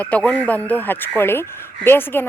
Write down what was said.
ತೊಗೊಂಡು ಬಂದು ಹಚ್ಕೊಳ್ಳಿ. ಬೇಸಿಗೆ.